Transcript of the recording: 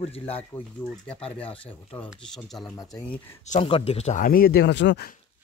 जिल्लाको यो व्यापार व्यवसाय होटलहरू चाहिँ सञ्चालनमा चाहिँ सङ्कट देखेको छ। हामी यो देख्न सक्छौँ।